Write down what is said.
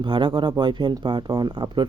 ভাড়া করা boyfriend part 1 upload.